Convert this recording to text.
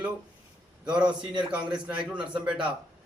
గౌరవ సీనియర్ కాంగ్రెస్ నాయకులు నర్సంపేట.